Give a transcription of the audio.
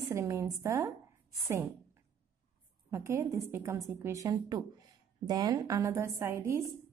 Remains the same. Okay, this becomes equation 2. Then another side is